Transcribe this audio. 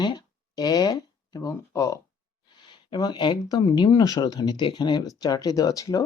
এ এবং অ। এবং একদম নিম্ন স্বরধ্বনিতে এখানে চার্টে দেওয়া ছিল।